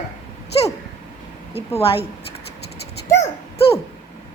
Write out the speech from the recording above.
சு. இப்போ வாய். தூ.